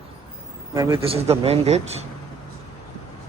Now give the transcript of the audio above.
Maybe this is the main gate.